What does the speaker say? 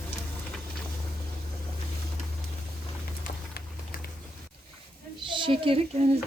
Şekeri kendiniz.